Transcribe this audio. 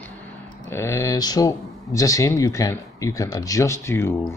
So the same, you can adjust your